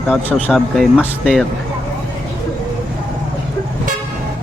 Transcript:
Out sa usab kay Master.